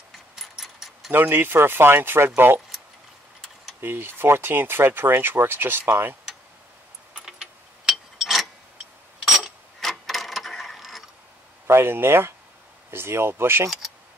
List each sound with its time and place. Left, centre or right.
0.4 s a sound: centre
1.1 s speech: right
3.8 s speech: right
7.2 s keys jangling: centre
7.9 s a sound: centre
9.2 s mechanisms: centre
11.6 s speech: right